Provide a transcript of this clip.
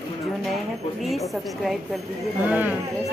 जो नए हैं प्लीज़ सब्सक्राइब कर दीजिए, bell icon press.